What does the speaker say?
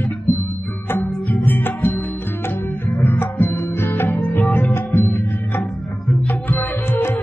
(no speech)